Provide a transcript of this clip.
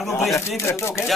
Hoe presenteert dat ook, hè?